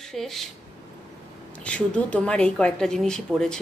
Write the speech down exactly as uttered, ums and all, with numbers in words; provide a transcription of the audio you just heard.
শেষ, শুধু তোমার এই কয়েকটা জিনিসই পড়েছে।